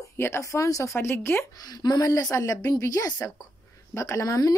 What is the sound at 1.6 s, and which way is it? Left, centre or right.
A woman's voice, left.